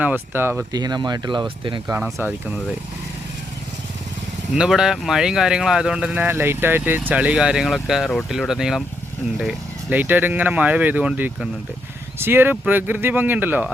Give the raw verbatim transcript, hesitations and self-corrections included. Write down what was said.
അവസ്ഥ, വൃത്തിഹീനമായിട്ടുള്ള അവസ്ഥയാണ് കാണാൻ സാധിക്കുന്നത്. ഇന്നിവിടെ മഴയും കാര്യങ്ങളും ആയതുകൊണ്ട് തന്നെ ലൈറ്റായിട്ട് ചളി കാര്യങ്ങളൊക്കെ റോട്ടിലുടനീളം ഉണ്ട്. ലൈറ്റായിട്ട് ഇങ്ങനെ മഴ പെയ്തുകൊണ്ടിരിക്കുന്നുണ്ട്. പക്ഷേ ഈ ഒരു പ്രകൃതി ഭംഗി ഉണ്ടല്ലോ.